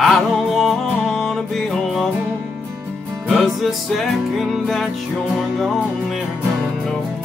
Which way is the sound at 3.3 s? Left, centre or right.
Centre.